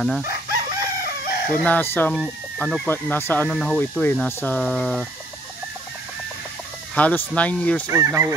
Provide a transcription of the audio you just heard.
So nasa ano na ho ito eh, nasa halos 9 years old na ho.